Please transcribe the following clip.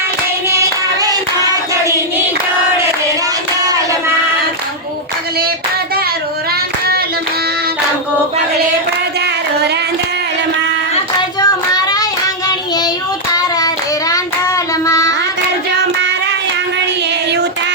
લઈને આવે નાથડીની જોડ રે રાંદલમાં. કંકુ પગલે પધારો રાંદલમાં. કંકુ પગલે પધારો રાંદલમાં. કરજો મારા આંગણીએ ઉતારા રે રાંદલમાં. કરજો મારા આંગણીએ.